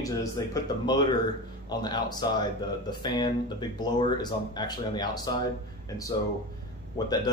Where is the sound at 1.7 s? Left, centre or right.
Centre.